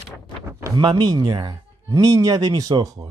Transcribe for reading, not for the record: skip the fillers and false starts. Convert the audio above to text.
Mamiña, niña de mis ojos.